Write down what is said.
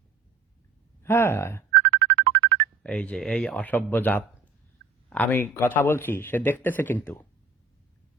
হ্যাঁ, এই যে এই অসভ্য জাত, আমি কথা বলছি, সে দেখতেছে কিন্তু।